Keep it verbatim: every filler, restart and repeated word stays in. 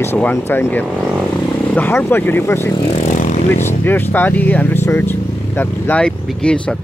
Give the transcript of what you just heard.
Is a one-time gift. The Harvard University, in which their study and research that life begins at